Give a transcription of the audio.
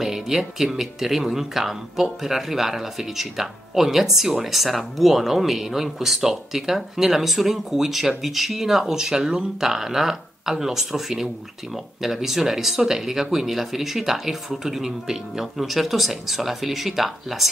Che metteremo in campo per arrivare alla felicità. Ogni azione sarà buona o meno in quest'ottica nella misura in cui ci avvicina o ci allontana al nostro fine ultimo. Nella visione aristotelica, quindi, la felicità è il frutto di un impegno. In un certo senso, la felicità la si